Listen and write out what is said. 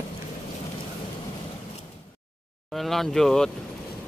Lanjut.